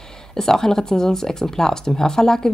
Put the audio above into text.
Ist auch ein Rezensionsexemplar aus dem Hörverlag.